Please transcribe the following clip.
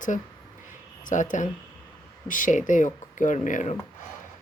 Zaten bir şey de yok, görmüyorum.